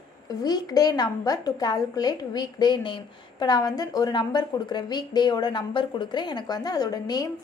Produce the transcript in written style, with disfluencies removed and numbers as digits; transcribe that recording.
Week day number to calculate week day name. இப்போ நான் வந்து ஒரு நம்பர் கொடுக்குறேன், வீக் டேயோட நம்பர் கொடுக்குறேன். எனக்கு வந்து அதோட நேம்.